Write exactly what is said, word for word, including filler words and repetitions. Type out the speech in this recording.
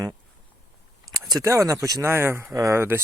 Цвіте вона починає е, десь.